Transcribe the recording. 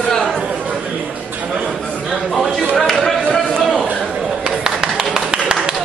Vamos, chicos, rápido, rápido, rápido, vamos.